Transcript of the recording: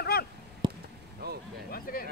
Run. Okay. Once again.